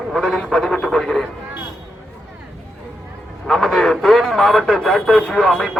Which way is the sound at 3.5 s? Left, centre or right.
Centre.